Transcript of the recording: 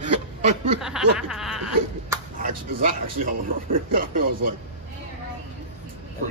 I was like, actually, is that actually how I was like,